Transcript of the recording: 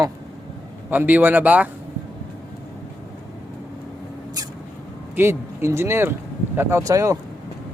1v1 na ba? Kid, engineer, shout out sa'yo.